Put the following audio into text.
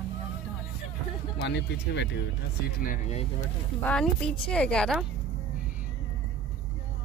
वानी पीछे बैठी हुई बेटा, सीट नहीं है, यहीं पे बैठो। वानी पीछे है क्या?